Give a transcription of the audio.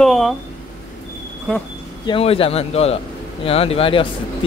啊，今天位置还蛮多的，然后礼拜六死。